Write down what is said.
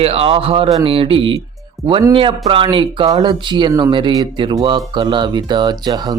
ಆಹಾರ ನೀಡಿ ವನ್ಯಪ್ರಾಣಿ ಕಾಳಜಿಯನ್ನು ಮೆರೆಯುತ್ತಿರುವ ಕಲಾವಿದ.